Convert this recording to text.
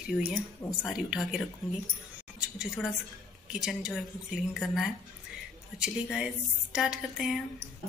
हुई है वो सारी उठा के रखूँगी। मुझे थोड़ा सा किचन जो है वो क्लीन करना है। तो चलिए गाइस स्टार्ट करते हैं।